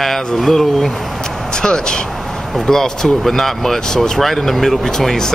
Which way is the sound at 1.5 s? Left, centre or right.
Centre.